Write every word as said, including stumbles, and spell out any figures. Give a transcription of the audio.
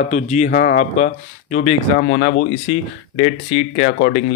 तो जी हाँ, आपका जो भी एग्ज़ाम होना है वो इसी डेट शीट के अकॉर्डिंग।